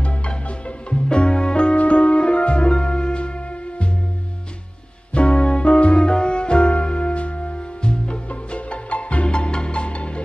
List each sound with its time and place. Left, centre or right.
0.0 s music: left
5.1 s music: left